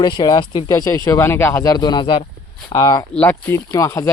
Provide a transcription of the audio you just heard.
शेळ्या असतील त्याच्या हिशोबाने काय 1000-2000 लागतील किंवा 1000.